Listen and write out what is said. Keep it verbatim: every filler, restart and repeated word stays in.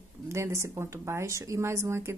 Dentro desse ponto baixo e mais um aqui.